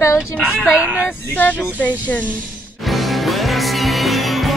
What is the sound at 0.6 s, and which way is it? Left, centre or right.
Speech, right.